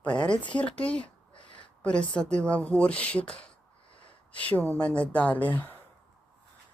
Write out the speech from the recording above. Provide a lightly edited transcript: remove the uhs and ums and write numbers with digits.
Перець гіркий пересадила в горщик. Що у мене далі?